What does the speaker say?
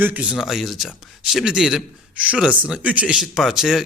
Gökyüzüne ayıracağım. Şimdi diyelim şurasını 3 eşit parçaya.